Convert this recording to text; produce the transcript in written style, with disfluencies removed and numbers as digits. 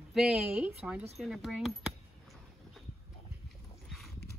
Bay. So I'm just going to bring.